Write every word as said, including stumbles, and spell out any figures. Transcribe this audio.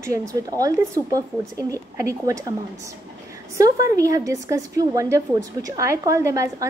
With all the superfoods in the adequate amounts. So far we have discussed few wonder foods which I call them as